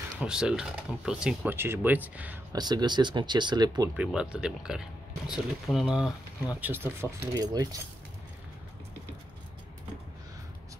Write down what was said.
O să-l împărțim cu acești băieți, ca să găsesc în ce să le pun prima dată de mâncare. O să le pun în această farfurie, băieți.